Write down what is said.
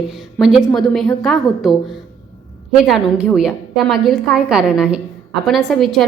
म्हणजेच मधुमेह का होतो हे जाणून घेऊया. त्यामागील काय कारण आहे? आपण असा विचार.